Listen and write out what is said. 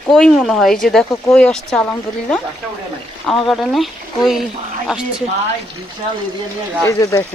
কই মনে হয়, এই যে দেখো কই আসছে, আলহামদুলিল্লাহ আমার গার্ডেনে কই আসছে, এই যে দেখেন।